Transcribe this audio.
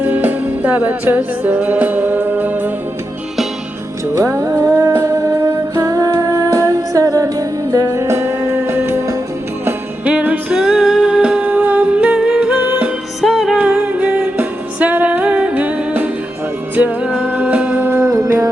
다 바쳤어. 좋아한 사람인데 이룰 수 없는 사랑을 어쩌면.